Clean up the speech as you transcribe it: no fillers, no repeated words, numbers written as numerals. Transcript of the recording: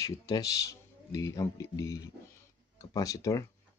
You test the capacitor.